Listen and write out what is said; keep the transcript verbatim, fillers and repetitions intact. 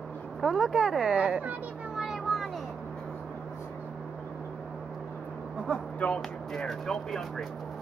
Go look at it. That's not even what I wanted. Don't you dare. Don't be ungrateful.